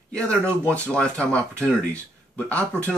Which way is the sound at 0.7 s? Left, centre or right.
Centre.